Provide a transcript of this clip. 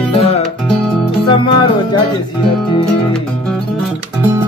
Samaro cyageze.